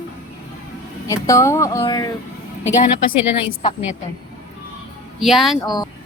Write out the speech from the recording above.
Ito or naghahanap pa sila ng stock nito. Yan o.